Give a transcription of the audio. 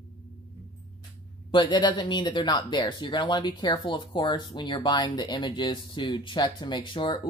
But that doesn't mean that they're not there. So you're going to want to be careful, of course, when you're buying the images to check to make sure.